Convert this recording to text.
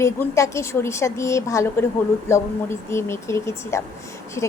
বেগুনটাকে সরিষা দিয়ে ভালো করে হলুদ লবণ মরিচ দিয়ে মেখে রেখেছিলাম, সেটা।